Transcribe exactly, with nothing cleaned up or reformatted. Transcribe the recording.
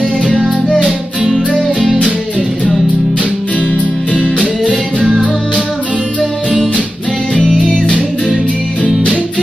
यादें पूरे हैं हम, तेरे नाम पे मेरी जिंदगी।